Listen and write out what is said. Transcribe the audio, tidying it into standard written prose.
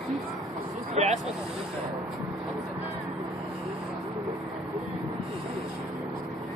Yeah, that's what.